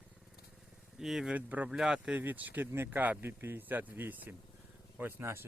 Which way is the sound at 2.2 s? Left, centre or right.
Right.